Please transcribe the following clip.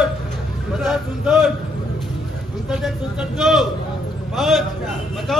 50 59 59 1 59 2 5 50।